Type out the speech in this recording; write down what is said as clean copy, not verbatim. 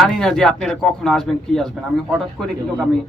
জানি না যে আপনারা কখন আসবেন কি আসবেন। আমি হঠাৎ করে কিন্তু আমি।